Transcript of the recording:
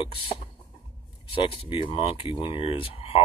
Sucks to be a monkey when you're as